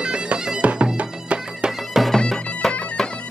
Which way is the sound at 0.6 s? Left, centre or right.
Right.